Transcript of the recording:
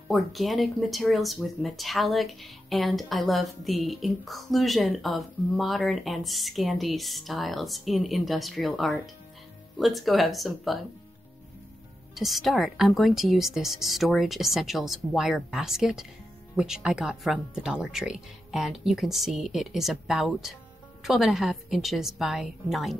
Organic materials with metallic, and I love the inclusion of modern and Scandi styles in industrial art. Let's go have some fun. To start, I'm going to use this Storage Essentials wire basket, which I got from the Dollar Tree, and you can see it is about 12.5 inches by 9